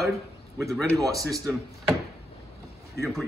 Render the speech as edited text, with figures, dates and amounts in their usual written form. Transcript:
With the Redilight system, you can put